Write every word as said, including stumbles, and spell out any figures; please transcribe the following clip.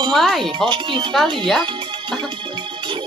My, hoki sekali ya.